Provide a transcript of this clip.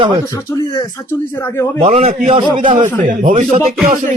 হয়েছে? 47-এর আগে হবে। বলো না কি অসুবিধা হয়েছে, ভবিষ্যতে কি অসুবিধা?